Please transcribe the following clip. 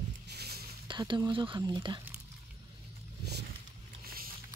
다듬어서 갑니다.